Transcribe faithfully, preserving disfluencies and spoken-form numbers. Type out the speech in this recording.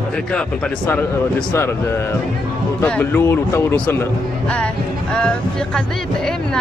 Récap نتاع اللي صار اللي صار بالضبط من الأول وتو وصلنا. آه. آه في قضية آمنة.